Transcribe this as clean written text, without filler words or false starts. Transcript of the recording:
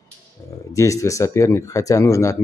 действия соперника. Хотя нужно отметить,